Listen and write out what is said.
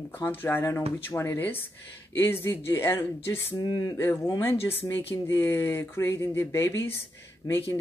country, I don't know which one it is, is the just a woman just making the creating the babies, making.